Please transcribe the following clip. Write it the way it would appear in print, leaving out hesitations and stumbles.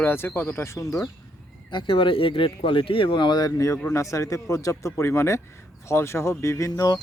আছে কতটা সুন্দর, একেবারে A grade quality. এবং আমাদের নিওগ্রো নার্সারিতে পর্যাপ্ত পরিমাণে ফলসহ বিভিন্ন